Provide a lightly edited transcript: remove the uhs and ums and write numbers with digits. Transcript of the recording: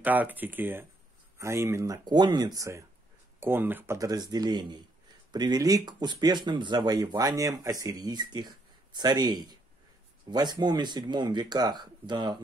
Тактики, а именно конницы, конных подразделений, привели к успешным завоеваниям ассирийских царей. В 8 и 7 веках до